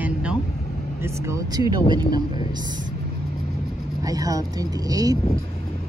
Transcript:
And now, let's go to the winning numbers. I have 28,